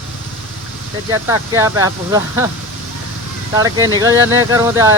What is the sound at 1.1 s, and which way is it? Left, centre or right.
Speech, centre.